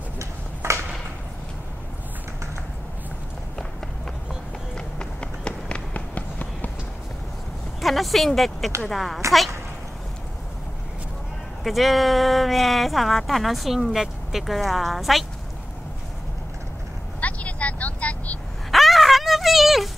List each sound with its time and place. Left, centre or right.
0.2 s a sound: right
4.7 s run: centre
7.8 s speech: centre
11.6 s speech: centre
17.2 s vehicle: left
18.7 s dog: centre